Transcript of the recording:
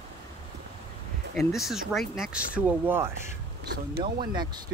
And this is right next to a wash. So no one next to.